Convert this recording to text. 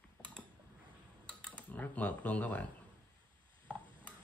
Rất mượt luôn các bạn.